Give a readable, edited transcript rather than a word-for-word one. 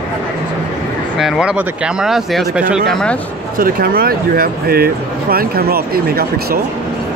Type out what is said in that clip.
And what about the cameras? They have special cameras? So the camera, you have a front camera of 8 megapixel.